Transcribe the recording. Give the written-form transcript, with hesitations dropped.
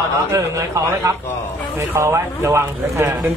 เงยคอไว้ครับเงยคอไว้ระวัง